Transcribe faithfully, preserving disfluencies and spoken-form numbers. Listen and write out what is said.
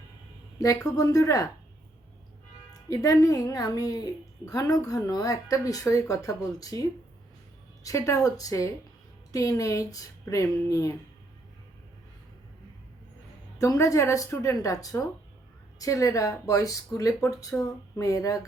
দেখো বন্ধুরা, ইদানিং আমি ঘন ঘন একটা বিষয়ে কথা বলছি, সেটা হচ্ছে টিন এজ প্রেম নিয়ে। তোমরা যারা স্টুডেন্ট আছো, ছেলেরা বয়েজ স্কুলে পড়ছো, মেয়েরা।